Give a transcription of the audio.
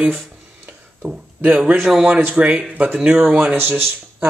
The original one is great, but the newer one is just, I